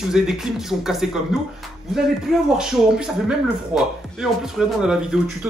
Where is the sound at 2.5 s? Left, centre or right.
Centre.